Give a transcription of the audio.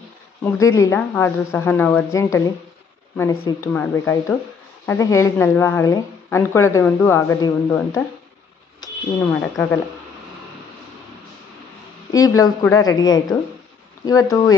ಮುಗ್ದಿರಲಿಲ್ಲ, ಆದರೂ ಸಹ ನಾವು ಅರ್ಜೆಂಟಲ್ಲಿ ಮನೆ ಶಿಫ್ಟ್ ಮಾಡಬೇಕಾಯಿತು. ಅದೇ ಹೇಳಿದ್ನಲ್ವ ಆಗಲೇ, ಅಂದ್ಕೊಳ್ಳೋದೇ ಒಂದು ಆಗೋದೇ ಒಂದು ಅಂತ, ಏನು ಮಾಡೋಕ್ಕಾಗಲ್ಲ. ಈ ಬ್ಲೌಸ್ ಕೂಡ ರೆಡಿ ಆಯಿತು ಇವತ್ತು.